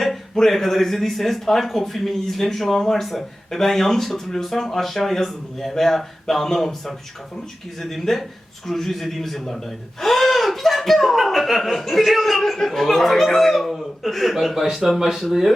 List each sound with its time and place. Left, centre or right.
0.3 s speech: centre